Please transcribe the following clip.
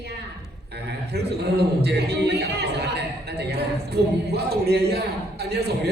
ยาก อ่าฮะฉันรู้สึกว่าตรงเจเรมี่กับคอรัสเนี่ยน่าจะยาก ผมว่าตรงเนี้ยยาก อันเนี้ยสองเนี้ย